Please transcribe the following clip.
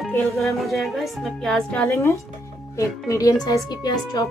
तेल गर्म हो जाएगा, इसमें प्याज डालेंगे। एक मीडियम साइज़ की प्याज चॉप।